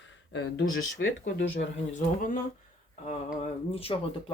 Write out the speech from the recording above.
Дуже швидко, дуже організовано. Нічого доплачувати.